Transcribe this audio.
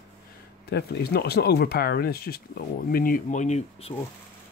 Definitely, it's not overpowering. It's just little minute sort of.